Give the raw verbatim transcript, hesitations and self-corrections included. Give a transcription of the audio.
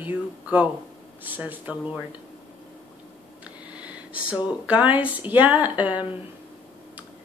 You go, says the Lord. So guys, yeah, um,